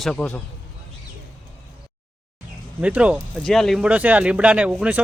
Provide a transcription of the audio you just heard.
શકો છો મિત્રો, જે આ લીમડો છે, આ લીમડાને 1900.